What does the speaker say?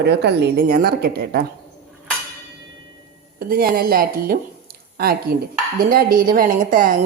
ഓരോ കള്ളിയിലും ഞാൻ നിറയ്ക്കട്ടെ കേട്ടോ. ഇത് ഞാൻ എല്ലാറ്റിലും ആക്കിയിട്ടുണ്ട്. ഇതിന്റെ അടിയിൽ വേണമെങ്കിൽ തേങ്ങ.